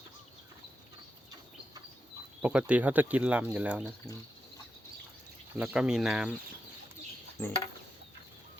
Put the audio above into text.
ปกติเขาจะกินลำอยู่แล้วนะ แล้วก็มีน้ำ นี่